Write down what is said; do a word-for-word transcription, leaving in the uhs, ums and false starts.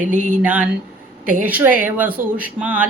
ലീനാൻ തേഷ്വേവ സൂക്ഷ്മാ.